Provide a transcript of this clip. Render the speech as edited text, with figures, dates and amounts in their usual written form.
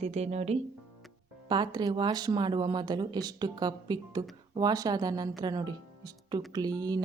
ಇದೆ ನೋಡಿ. ಪಾತ್ರೆ ವಾಶ್ ಮಾಡುವ ಮೊದಲು ಎಷ್ಟು ಕಪ್ಪಿತ್ತು, ವಾಶ್ ಆದ ನಂತರ ನೋಡಿ ಎಷ್ಟು ಕ್ಲೀನ್.